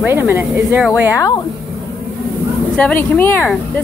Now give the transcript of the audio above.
Wait a minute. Is there a way out? Stephanie, come here.